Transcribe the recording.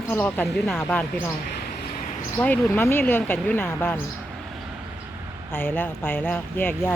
ทะเลาะกันอยู่หน้าบ้านพี่น้อง วัยรุ่นมามีเรื่องกันอยู่หน้าบ้าน ไปแล้วไปแล้วแยกย้าย